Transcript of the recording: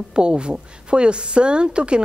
Povo. Foi o santo que